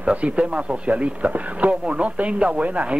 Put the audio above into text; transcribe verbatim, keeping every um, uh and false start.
Sistema socialista, como no tenga buena gente.